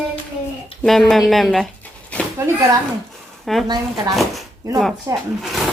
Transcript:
แม่มแม่มแม่มเลย ตัวนี้กระดังนี่ ฮะ ในมันกระดังอยู่นอกแซ่บ.